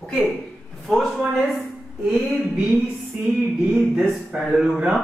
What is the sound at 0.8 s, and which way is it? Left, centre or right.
Speech, centre.